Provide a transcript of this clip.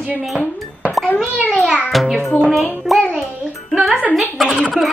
Your name? Amelia. Your full name? Lily. No, that's a nickname.